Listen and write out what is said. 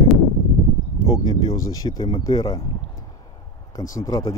Огнебиозащиты МТРа. Концентрат.